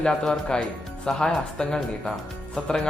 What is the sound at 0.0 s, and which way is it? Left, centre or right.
Speech, left.